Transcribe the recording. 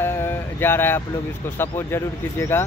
जा रहा है, आप लोग इसको सपोर्ट जरूर कीजिएगा।